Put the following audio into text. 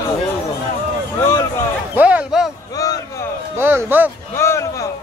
बोल बम, बोल बम।